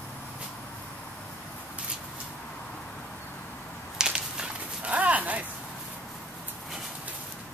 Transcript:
Ah, nice.